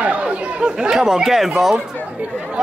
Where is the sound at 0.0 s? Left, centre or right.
Right.